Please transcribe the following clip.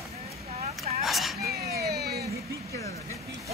Picture.